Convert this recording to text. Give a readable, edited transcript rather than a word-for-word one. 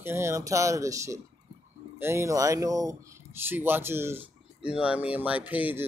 Hand. I'm tired of this shit. And, you know, I know she watches, you know what I mean, my pages.